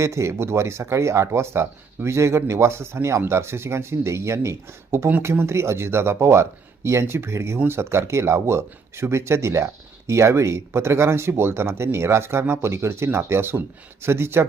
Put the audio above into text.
येथे बुधवारी सकाळी 8 वाजता विजयगड निवासस्थानी आमदार शशिकांत शिंदे यांनी उपमुख्यमंत्री अजितदादा पवार यांची भेट घेऊन सत्कार केला व शुभेच्छा दिल्या. यावेळी पत्रकारांशी बोलताना त्यांनी राजकारणापलीकडचे नाते असून सदिच्छा.